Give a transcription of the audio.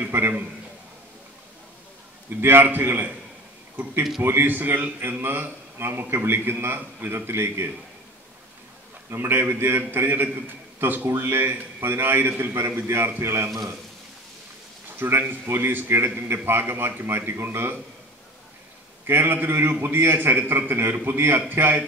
പരം വിദ്യാർത്ഥികളെ കുട്ടി പോലീസുകൾ എന്ന് നാമൊക്കെ വിളിക്കുന്ന വിധത്തിലേക്ക് നമ്മുടെ തിരഞ്ഞെടുത്ത സ്കൂളിലെ 10,000-ൽ പരം വിദ്യാർത്ഥികളെ അന്ന് സ്റ്റുഡൻസ് പോലീസ് കേഡറ്റിന്റെ ഭാഗമാക്കി മാറ്റിക്കൊണ്ട് കേരളത്തിലൊരു പുതിയ ചരിത്രത്തിന്, ഒരു പുതിയ അധ്യായത്തിന്.